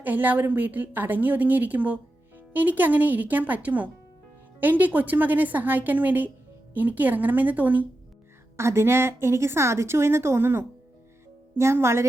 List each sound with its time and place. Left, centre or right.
0.0 s a woman's voice: right
8.5 s speech: right